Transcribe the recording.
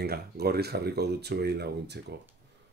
Venga, gorriz jarriko dut zuei laguntzeko.